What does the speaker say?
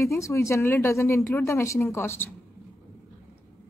Things we generally doesn't include the machining cost.